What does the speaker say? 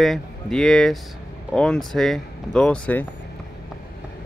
10, 11, 12.